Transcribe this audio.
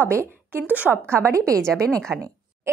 হবে, কিন্তু সব খাবারই পেয়ে যাবেন এখানে।